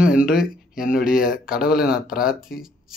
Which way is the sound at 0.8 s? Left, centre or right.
Left.